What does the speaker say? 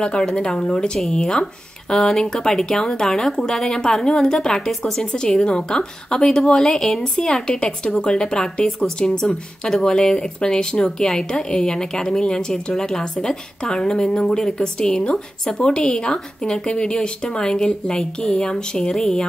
അവിടെ നിന്ന് ഡൗൺലോഡ് ചെയ്യുക. നിങ്ങൾക്ക് പഠിക്കാവുന്നതാണ്. കൂടാതെ ഞാൻ പറഞ്ഞു വന്നത് പ്രാക്ടീസ് ക്വസ്റ്റ്യൻസ് ചെയ്ത് നോക്കാം. അപ്പോൾ ഇതുപോലെ NCERT text ബുക്കുകളുടെ practice ക്വസ്റ്റ്യൻസും അതുപോലെ എക്സ്പ്ലനേഷനും ഒക്കെ ആയിട്ട് അൺഅക്കാദമിയിൽ ഞാൻ ചെയ്തിട്ടുള്ള ക്ലാസ്സുകൾ കാണണമെന്നും കൂടി റിക്വസ്റ്റ് ചെയ്യുന്നു. സപ്പോർട്ട് ചെയ്യുക. നിങ്ങൾക്ക് വീഡിയോ ഇഷ്ടമായെങ്കിൽ ലൈക്ക് ചെയ്യാം, ഷെയർ ചെയ്യാം.